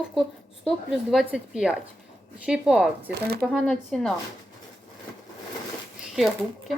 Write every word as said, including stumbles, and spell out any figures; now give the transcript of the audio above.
сто плюс двадцять п'ять. Ще й по акції, це непогана ціна. Ще губки.